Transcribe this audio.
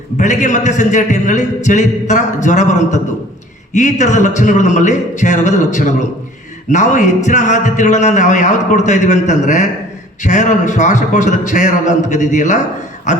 ಬೆಳಗ್ಗೆ ಮತ್ತು ಸಂಜೆ ಟೈಮ್ನಲ್ಲಿ ಚಳಿ ಥರ ಜ್ವರ ಬರುವಂಥದ್ದು. ಈ ಥರದ ಲಕ್ಷಣಗಳು ನಮ್ಮಲ್ಲಿ ಕ್ಷಯರೋಗದ ಲಕ್ಷಣಗಳು. ನಾವು ಹೆಚ್ಚಿನ ಆದ್ಯತೆಗಳನ್ನು ನಾವು ಯಾವ್ದು ಕೊಡ್ತಾ ಇದ್ದೀವಿ ಅಂತಂದರೆ, ಕ್ಷಯರೋಗ, ಶ್ವಾಸಕೋಶದ ಕ್ಷಯರೋಗ ಅಂತ ಇದೆಯಲ್ಲ, ಅದು.